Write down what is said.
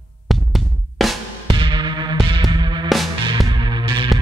(no speech)